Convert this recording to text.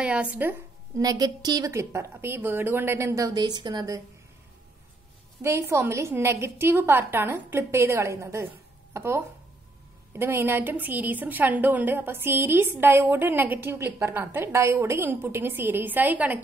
Biased negative clipper. അപ്പൊ ഈ word കൊണ്ട് തന്നെ എന്താ ഉദ്ദേശിക്കുന്നത്? വേവ് ഫോമിൽ നെഗറ്റീവ് പാർട്ടാണ് ക്ലിപ്പ് ചെയ്ത് കളയുന്നത്. അപ്പോൾ ഇത് മെയിനായിട്ടും സീരീസും ഷണ്ടും ഉണ്ട്. അപ്പോൾ series diode negative ക്ലിപ്പറിനകത്ത് diode ഇൻപുട്ടിന് സീരീസായി കണക്ട്.